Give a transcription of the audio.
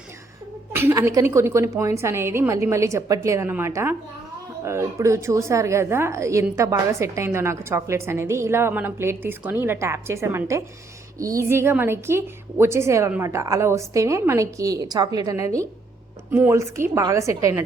అందుకని కొన్ని కొన్ని పాయింట్స్ అనేది మళ్ళీ మళ్ళీ చెప్పట్లేదు అనమాట. ఇప్పుడు చూసారు కదా ఎంత బాగా సెట్ అయిందో నాకు చాక్లెట్స్ అనేది. ఇలా మనం ప్లేట్ తీసుకొని ఇలా ట్యాప్ చేసామంటే ఈజీగా మనకి వచ్చేసేయాలన్నమాట. అలా వస్తేనే మనకి చాక్లెట్ అనేది మోల్స్కి బాగా సెట్ అయినట్టు.